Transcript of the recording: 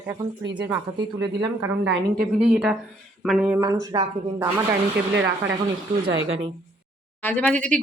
এখন ফ্রিজের মাথাতেই তুলে দিলাম, কারণ ডাইনিং টেবিলেই এটা মানে মানুষ রাখে, কিন্তু আমার ডাইনিং টেবিলে রাখার এখন একটুও জায়গা নেই। মাঝে মাঝে যদি।